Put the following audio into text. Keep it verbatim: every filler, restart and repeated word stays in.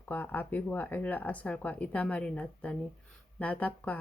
아비후와 엘르아살과 이다말이 낳았더니 나답과.